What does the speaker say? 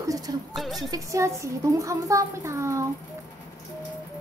그저처럼 똑같이 섹시하지. 너무 감사합니다.